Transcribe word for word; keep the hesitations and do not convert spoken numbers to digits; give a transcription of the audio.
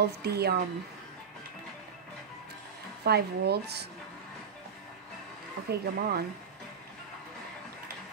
Of the um five worlds. Okay, come on.